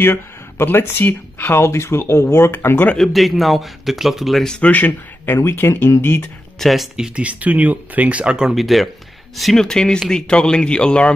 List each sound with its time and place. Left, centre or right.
0.0 s speech: left
3.0 s speech: centre
4.6 s speech: left
6.6 s speech: centre
7.2 s speech: centre
8.5 s speech: centre